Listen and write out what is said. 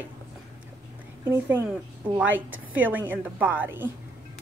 Anything light feeling in the body.